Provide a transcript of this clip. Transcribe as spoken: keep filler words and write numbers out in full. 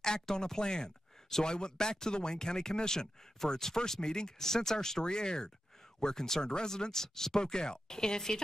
Act on a plan. So I went back to the Wayne County Commission for its first meeting since our story aired, where concerned residents spoke out. If you